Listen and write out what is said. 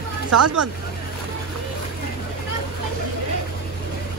सांस बंद।